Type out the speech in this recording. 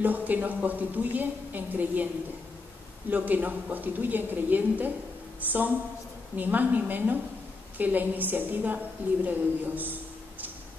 Los que nos constituye en creyentes. Lo que nos constituye en creyentes son, ni más ni menos, que la iniciativa libre de Dios.